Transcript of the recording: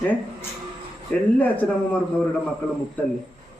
എല്ലാ അച്ഛനമ്മമാർക്കും അവരുടെ മക്കൾ മുത്തല്ലേ?